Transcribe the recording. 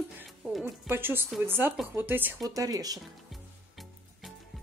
Почувствовать запах вот этих вот орешек.